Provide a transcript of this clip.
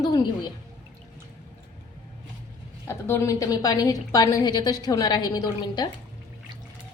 धुवून घेऊया. आता 2 मिनटं मी पानं ह्याच्यातच ठेवणार आहे मी 2 मिनटं.